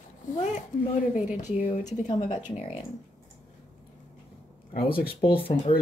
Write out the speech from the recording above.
What motivated you to become a veterinarian? I was exposed from early.